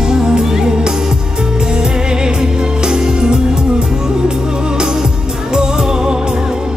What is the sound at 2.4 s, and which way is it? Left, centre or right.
Music, right.